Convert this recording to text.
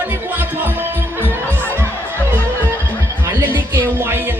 นี่กูเอาชอบ หาเล่นลิเกไวอย่าง